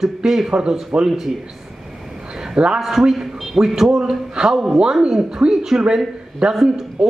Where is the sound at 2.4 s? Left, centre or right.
Centre.